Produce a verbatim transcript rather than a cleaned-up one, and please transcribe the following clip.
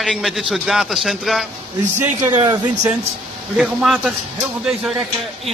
Met dit soort datacentra? Zeker, Vincent. Regelmatig heel veel deze rekken in.